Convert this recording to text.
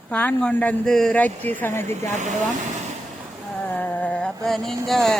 பான் கொண்டு வந்து இறைச்சி சமைச்சு சாப்பிடுவோம். அப்போ நீங்கள்.